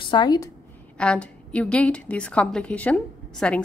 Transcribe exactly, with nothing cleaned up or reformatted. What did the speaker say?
Side and you get this complication settings.